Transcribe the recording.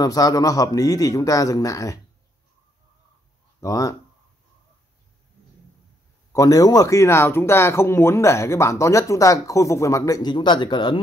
Làm sao cho nó hợp lý thì chúng ta dừng lại này. Đó. Còn nếu mà khi nào chúng ta không muốn để cái bản to nhất, chúng ta khôi phục về mặc định thì chúng ta chỉ cần ấn.